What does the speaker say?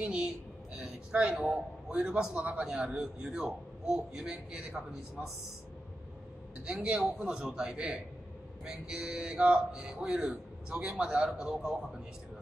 次に、機械のオイルバスの中にある油量を油面計で確認します。電源オフの状態で油面計がオイル上限まであるかどうかを確認してください。